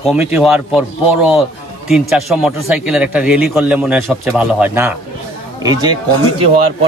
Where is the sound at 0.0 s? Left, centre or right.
Centre.